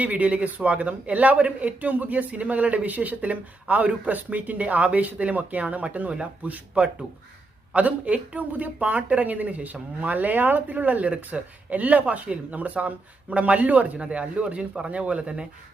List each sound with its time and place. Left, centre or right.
0.0 s speech: right